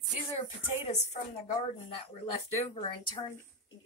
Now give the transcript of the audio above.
These are potatoes from the garden that were left over and turned.